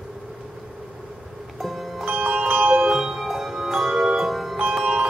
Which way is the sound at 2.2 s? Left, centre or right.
Right.